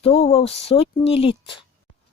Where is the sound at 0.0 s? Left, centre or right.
Left.